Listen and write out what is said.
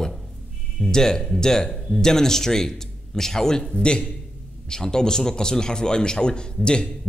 د د demonstrate، مش هقول د، مش هنطق بالصوت القصير لحرف ال I، مش هقول د.